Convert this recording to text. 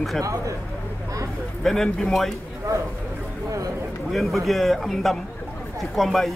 Xeeb. Beneen bi mooy bu ngeen bëggee am ndam ci combat yi.